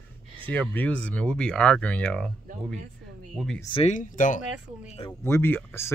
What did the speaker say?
She abuses me. We be arguing, y'all. Don't mess with me. We be, see? Don't mess with me. We be, see?